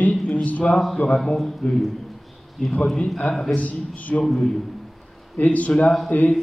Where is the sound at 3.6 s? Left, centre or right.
Left.